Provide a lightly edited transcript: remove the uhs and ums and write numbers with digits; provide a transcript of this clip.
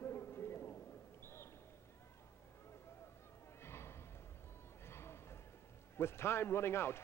With time running out,